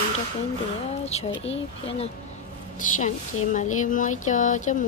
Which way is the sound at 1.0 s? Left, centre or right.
Left.